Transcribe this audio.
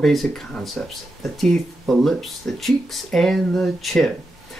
Basic concepts: the teeth, the lips, the cheeks, and the chin.